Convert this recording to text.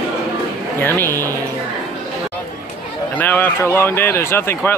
Yummy. And now after a long day, there's nothing quite